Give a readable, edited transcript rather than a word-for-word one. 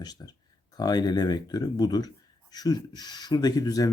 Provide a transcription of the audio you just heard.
Arkadaşlar. K ile L vektörü budur. Şuradaki düzen.